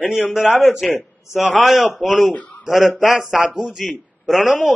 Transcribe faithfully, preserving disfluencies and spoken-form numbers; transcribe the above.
એની અંદર આવે છે, સહાયપણું ધરતા સાધુજી પ્રણમો.